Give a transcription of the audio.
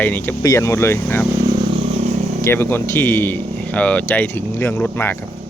นี่แกเปลี่ยนหมดเลยนะครับ แกเป็นคนที่ใจถึงเรื่องรถมากครับ